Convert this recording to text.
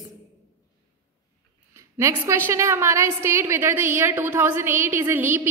Next question है हमारा, state whether the year 2008 is a leap.